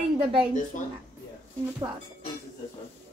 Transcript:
The bank This one? In the plaza. This is this one.